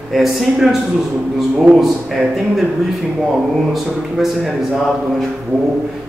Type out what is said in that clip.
Sempre antes dos voos, tem um debriefing com o aluno sobre o que vai ser realizado durante o voo.